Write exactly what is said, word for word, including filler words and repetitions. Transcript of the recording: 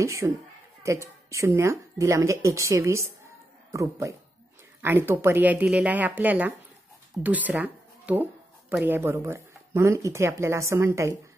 शून्य त्या शून्य दिला म्हणजे एकशे वीस रुपये. आणि तो पर्याय दिलेला आहे आपल्याला दुसरा, तो पर्याय बरोबर. म्हणून इथे आपल्याला असं म्हणता येईल.